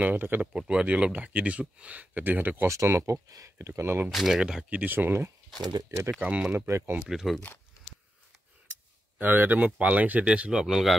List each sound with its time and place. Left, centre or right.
0.0 s speech: right
0.5 s speech: centre; by 2.7 s right
2.7 s speech: right
3.3 s speech: right
4.1 s speech: centre
4.6 s speech: right
5.9 s speech: right
6.7 s speech: right
7.1 s speech: centre
9.2 s speech: right; by 10.9 s centre